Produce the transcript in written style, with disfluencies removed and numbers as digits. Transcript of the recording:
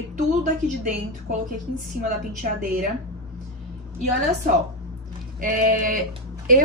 Tudo daqui de dentro, coloquei aqui em cima da penteadeira. E olha só, eu